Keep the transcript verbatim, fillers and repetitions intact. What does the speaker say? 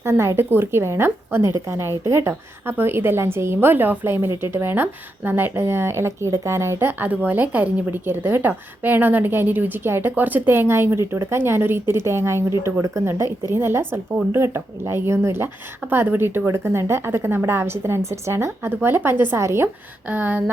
നന്നായിട്ട് കുറുക്കി വേണം ഒന്നെടുക്കാനായിട്ട് കേട്ടോ. അപ്പോൾ ഇതെല്ലാം ചെയ്യുമ്പോൾ ലോ ഫ്ലെയിമിലിട്ടിട്ട് വേണം നന്നായിട്ട് ഇളക്കിയെടുക്കാനായിട്ട്. അതുപോലെ കരിഞ്ഞു പിടിക്കരുത് കേട്ടോ. വേണമെന്നുണ്ടെങ്കിൽ അതിന്റെ രുചിക്കായിട്ട് കുറച്ച് തേങ്ങായും കൂടി ഇട്ട് കൊടുക്കാം. ഞാനൊരു ഇത്തിരി തേങ്ങായും കൂടി ഇട്ട് കൊടുക്കുന്നുണ്ട്. ഇത്തിരി എന്നല്ല, സ്വല്പം ഉണ്ട് കേട്ടോ, ഇല്ലായ്കയൊന്നുമില്ല. അപ്പോൾ അതുകൂടി ഇട്ട് കൊടുക്കുന്നുണ്ട്. അതൊക്കെ നമ്മുടെ ആവശ്യത്തിനനുസരിച്ചാണ്. അതുപോലെ പഞ്ചസാരയും.